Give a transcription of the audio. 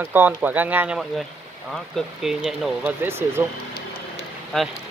Con của ga ngang nha mọi người. Đó, cực kỳ nhạy nổ và dễ sử dụng. Đây.